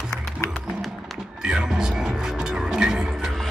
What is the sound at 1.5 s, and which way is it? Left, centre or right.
Music, centre.